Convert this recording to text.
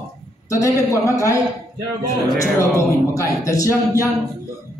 Tuate pen kuan makaih? Jeroboam in makaih. Tua ciang hiang.